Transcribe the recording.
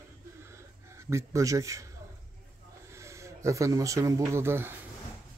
Bit böcek. Efendime söyleyeyim, burada da.